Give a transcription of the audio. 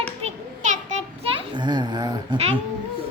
पीठ टाकायचं. हां. आणि.